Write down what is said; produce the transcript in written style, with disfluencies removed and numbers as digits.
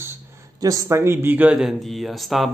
Just slightly bigger than the Star.